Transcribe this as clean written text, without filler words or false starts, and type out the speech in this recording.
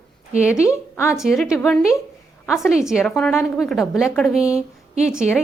ఏది ఆ చీరటివ్వండి. అసలు ఈ చీర కొనడానికి మీకు డబ్బులు ఎక్కడివి? ఈ చీర